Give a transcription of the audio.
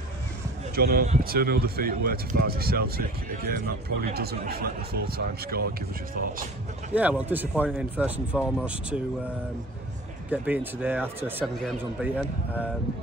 Jono, 2-0 defeat away to Farsley Celtic. Again, that probably doesn't reflect the full-time score. Give us your thoughts. Yeah, well, disappointing first and foremost to get beaten today after 7 games unbeaten.